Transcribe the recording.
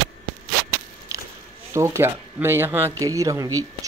तो क्या मैं यहाँ अकेली रहूँगी?